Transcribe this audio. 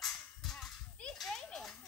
See, it's raining.